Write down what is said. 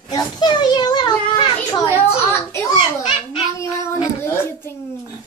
It'll kill your little popcorn. It will. Mommy, I want to lick your thing.